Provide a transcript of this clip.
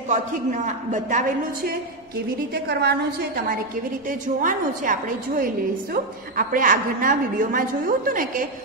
કથી બતાવેલું છે કેવી રીતે કરવાનું છે, તમારે કેવી રીતે જોવાનું છે, આપણે જોઈ લઈશું. આપણે આગળના વિડીયોમાં જોયું હતું ને કે.